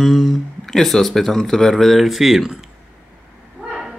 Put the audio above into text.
Io sto aspettando per vedere il film.